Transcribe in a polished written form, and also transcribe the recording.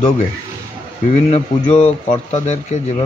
উদ্যোগে বিভিন্ন পুজো কর্তাদেরকে যেভাবে।